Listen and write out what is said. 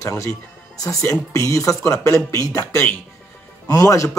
Étrangers. Ça, c'est un pays, ça, c'est ce qu'on appelle un pays d'accueil. Moi, je peux